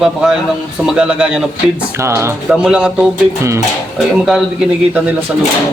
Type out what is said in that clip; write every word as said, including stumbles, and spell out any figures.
Papakain ng, sa mag-alaga niya ng feeds. Ah. Damo lang ang tubig. Hmm. Ay, magkano din kinikita nila sa lupa?